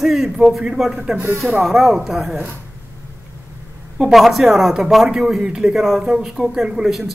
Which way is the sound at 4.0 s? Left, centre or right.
Centre.